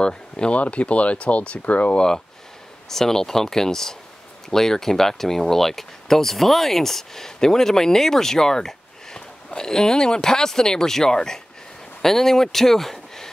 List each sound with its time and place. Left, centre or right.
0.0 s speech: left
0.6 s speech: left
2.0 s speech: centre